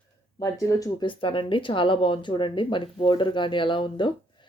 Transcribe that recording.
మధ్యలో చూపిస్తానండి, చాలా బాగుంది చూడండి. మనకి బోర్డర్ కానీ ఎలా ఉందో.